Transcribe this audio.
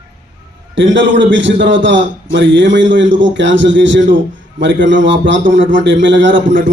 టెండర్లు కూడా పిలిచిన తర్వాత మరి ఏమైందో ఎందుకో క్యాన్సిల్ చేసిండు. మరి ఇక్కడ మా ప్రాంతం ఉన్నటువంటి ఎమ్మెల్యే గారు అప్పుడు.